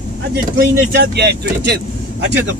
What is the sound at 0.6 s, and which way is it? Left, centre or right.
Speech, right.